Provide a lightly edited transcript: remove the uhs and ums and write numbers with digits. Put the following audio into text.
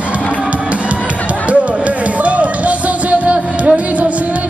我总觉得有一种心理。